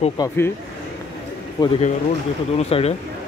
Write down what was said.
तो काफ़ी वो देखिएगा रोड देखो दोनों साइड है।